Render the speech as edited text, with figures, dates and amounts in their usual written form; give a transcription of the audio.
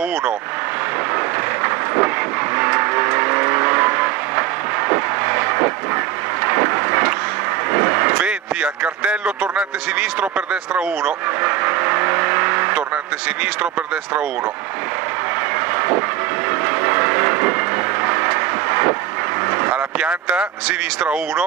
1. 20 al cartello, tornante sinistro per destra 1. Tornante sinistro per destra 1. Alla pianta, sinistra 1.